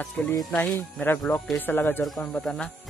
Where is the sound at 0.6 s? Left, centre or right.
Left.